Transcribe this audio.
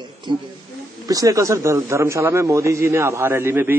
पिछले कल सर धर्मशाला में मोदी जी ने आभार रैली में भी।